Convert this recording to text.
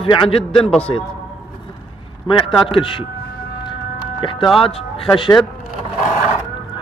يعني جدا بسيط، ما يحتاج كل شيء، يحتاج خشب.